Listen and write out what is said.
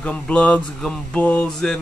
Gemblogs, Gembolzen.